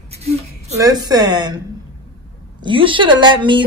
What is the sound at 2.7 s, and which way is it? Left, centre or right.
Speech, centre.